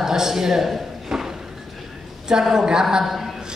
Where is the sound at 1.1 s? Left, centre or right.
Centre.